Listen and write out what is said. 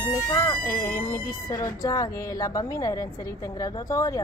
Anni fa e mi dissero già che la bambina era inserita in graduatoria.